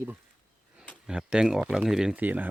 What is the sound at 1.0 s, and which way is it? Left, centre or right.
Speech, centre.